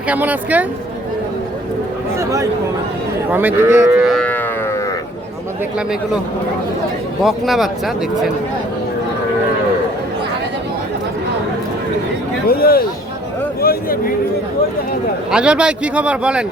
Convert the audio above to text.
কেমন আজকে? কমের দিকে আছে। আমরা দেখলাম এগুলো বকনা বাচ্চা দেখছেন। আজর ভাই কি খবর বলেন?